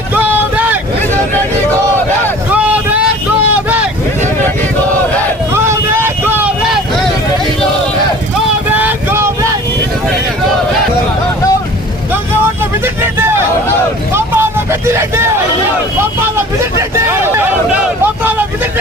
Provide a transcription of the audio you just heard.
Go back! Go back! Go back! Go back! Go back! Go back! Go back! Go back! దొంగ ఓట్ల మిథున్ రెడ్డి, పంపాల పెద్దిరెడ్డి, పంపాల మిథున్ రెడ్డి, పంపాల మిథున్.